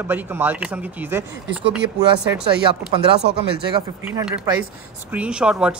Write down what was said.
बड़ी कमाल किस्म की चीज़ है। जिसको भी ये पूरा सेट चाहिए आपको 1500 का मिल जाएगा, 1500 price. Screenshot.